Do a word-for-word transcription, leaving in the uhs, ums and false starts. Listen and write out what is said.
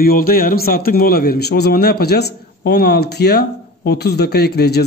Yolda yarım saatlik mola vermiş. O zaman ne yapacağız? on altıya otuz dakika ekleyeceğiz.